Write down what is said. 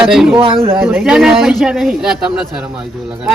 લઈ ગયો. પૈસા નહીં. અરે તમને શરમ આવી જો લગા.